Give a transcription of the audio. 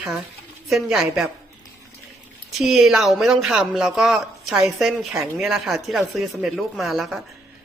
คะเส้นใหญ่แบบ ที่เราไม่ต้องทำเราก็ใช้เส้นแข็งเนี่ยแหละค่ะที่เราซื้อสำเร็จรูปมาแล้วก็